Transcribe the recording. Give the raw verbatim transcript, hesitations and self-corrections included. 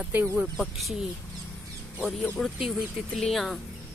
आते हुए पक्षी और ये उड़ती हुई तितलियां।